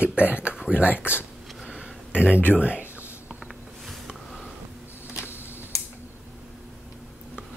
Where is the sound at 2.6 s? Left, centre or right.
Right.